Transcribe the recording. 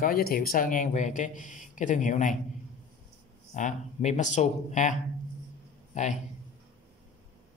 Có giới thiệu sơ ngang về cái thương hiệu này. Đó, Mimatsu ha. Đây.